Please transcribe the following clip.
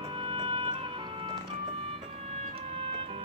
(no speech)